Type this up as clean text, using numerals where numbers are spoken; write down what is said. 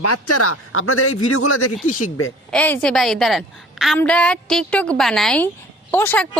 বাচ্চারা আপনাদের এই ভিডিওগুলো দেখে কি শিখবে? এই যে ভাই দাঁড়ান, আমরা টিকটক বানাই পোশাক।